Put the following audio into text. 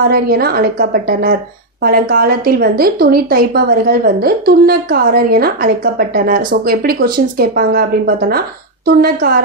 என அழைக்கப்பட்டனர். பழங்காலத்தில் வந்து துணி தைப்பவர்கள் வந்து துன்னக்காரர் என அழைக்கப்பட்டனர். ஸோ எப்படி கொஸ்டின்ஸ் கேட்பாங்க அப்படின்னு பார்த்தோன்னா, துண்ணக்காரர்.